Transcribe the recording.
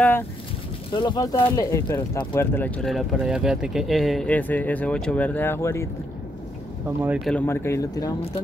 Solo falta darle. Ey, pero está fuerte la chorrera para allá. Fíjate que ese 8 verde afuera. Vamos a ver qué lo marca y lo tiramos.